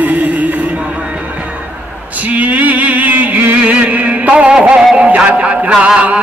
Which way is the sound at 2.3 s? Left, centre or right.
Right.